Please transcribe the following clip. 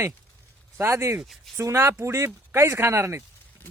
साधी चुना पुडी काहीच खाणार नाहीत.